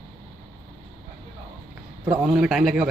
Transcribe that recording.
थोड़ा ऑन होने में टाइम लगेगा।